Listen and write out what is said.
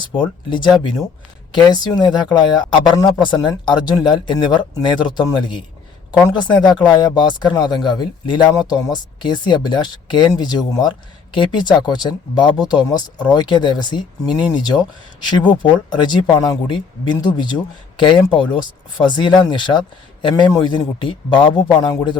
Paul, Lija Binu, KSU നേതാക്കളായ അപർണ പ്രസന്നൻ, അർജുൻ ലാൽ എന്നിവർ നേതൃത്വം നൽകി. കോൺഗ്രസ് നേതാക്കളായ Bhaskar നാദങ്കാവിൽ, Leelamma Thomas, KC Abhilash, KN Vijayakumar, KP Chackochan, Babu Thomas, Roy K Devasi, mini Nijo, Shibu Paul, Reji Panankudi, Bindu Biju, KM Paulose, Faseela Nishad, MA Moideenkutty, Babu Panankudi.